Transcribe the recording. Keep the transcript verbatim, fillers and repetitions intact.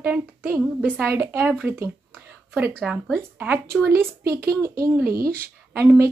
Thing beside everything. For example, actually speaking English and making.